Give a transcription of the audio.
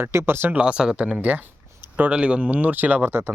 30% loss ಆಗುತ್ತೆ ನಿಮಗೆ. Total ಈಗ ಒಂದು 300 ಚೀಲ ಬರ್ತೈತೆ.